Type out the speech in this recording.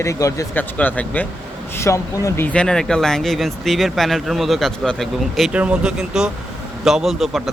Gorgeous কাজ করা থাকবে, সম্পূর্ণ ডিজাইনের একটা লেহেঙ্গা। ইভেন স্লিভের প্যানেলটার মধ্যেও কাজ করা থাকবে এবং এইটার মধ্যেও কিন্তু ডবল দোপাট্টা।